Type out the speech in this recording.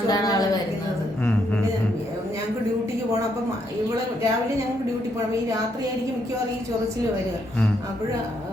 ആള് വരുന്നത്. പിന്നെ ഞങ്ങൾക്ക് ഡ്യൂട്ടിക്ക് പോകണം. അപ്പം ഇവിടെ രാവിലെ ഞങ്ങൾക്ക് ഡ്യൂട്ടി പോകണം. ഈ രാത്രിയായിരിക്കും മിക്കവാറും ഈ ചൊറിച്ചിൽ വരിക. അപ്പോൾ.